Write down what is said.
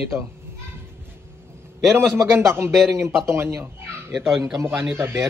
Ito. Pero mas maganda kung bearing yung patungan nyo. Ito, yung kamukha nito, bearing.